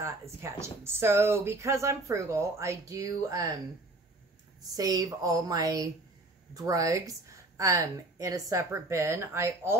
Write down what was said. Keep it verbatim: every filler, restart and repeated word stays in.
That is catching. So because I'm frugal, I do um, save all my drugs um, in a separate bin. I also